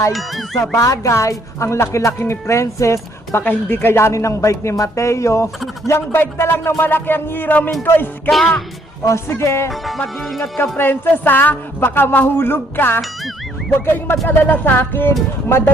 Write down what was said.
Sa bagay, ang laki-laki ni Princess, baka hindi kayanin ng bike ni Mateo. Yang bike na lang na malaki ang hiramin ko, Iska! O sige, mag-iingat ka, Princess, ha? Baka mahulog ka. Huwag kayong mag-alala sa akin.